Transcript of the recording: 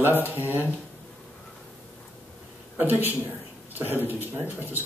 Left hand, a dictionary. It's a heavy dictionary. In fact, it's